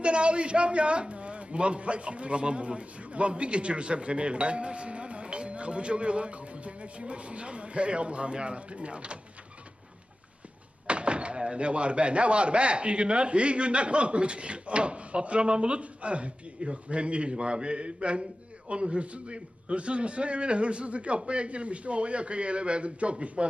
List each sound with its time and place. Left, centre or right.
0.0 s a man's voice: right
10.8 s a man's voice: right